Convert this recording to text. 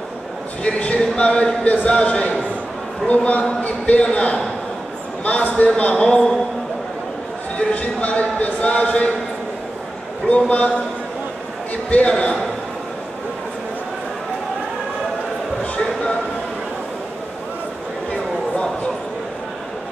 Se dirigirem para a área de pesagem, pluma e pena. Master marrom, se dirigir para a área de pesagem, pluma e pena. Prancheta, aqui o Lopes.